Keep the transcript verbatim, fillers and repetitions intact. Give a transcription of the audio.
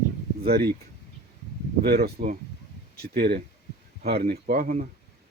За рік виросло чотири гарних пагона.